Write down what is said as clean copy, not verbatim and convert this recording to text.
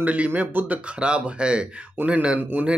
कुंडली में बुध खराब है, उन्हें।